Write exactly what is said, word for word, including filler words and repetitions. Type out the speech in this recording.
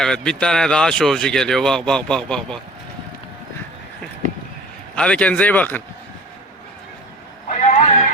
Evet, bir tane daha şovcu geliyor. Bak bak bak bak bak. Hadi kendinize iyi bakın.